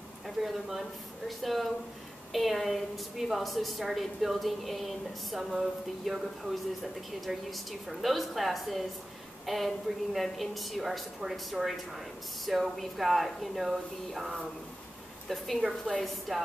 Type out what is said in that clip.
Every other month or so. And we've also started building in some of the yoga poses that the kids are used to from those classes and bringing them into our supported story times. So we've got, you know, the finger play stuff.